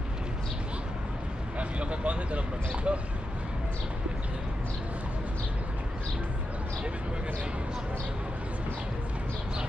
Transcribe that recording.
A mí lo que esconde, te lo prometo. Yo me tuve que reír.